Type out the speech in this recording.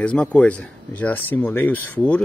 Mesma coisa, já simulei os furos.